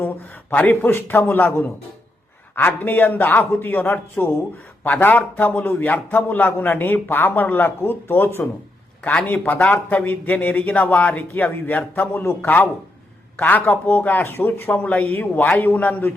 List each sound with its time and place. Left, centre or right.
0.5 s speech: left
0.9 s a man's voice: left
2.6 s a man's voice: left
14.7 s speech: left